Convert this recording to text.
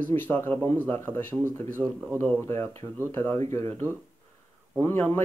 Bizim işte akrabamız da arkadaşımız da o da orada yatıyordu, tedavi görüyordu. Onun yanına.